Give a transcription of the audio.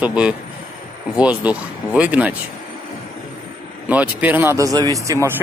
Чтобы воздух выгнать. Ну а теперь надо завести машину.